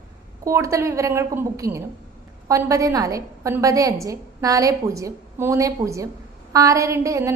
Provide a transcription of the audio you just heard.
കൂടുതൽ വിവരങ്ങൾക്കും ബുക്കിങ്ങിനും 9495403062 എന്ന.